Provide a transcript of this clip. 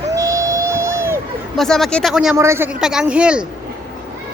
Basta makita ko niya mura siya kitag anghel.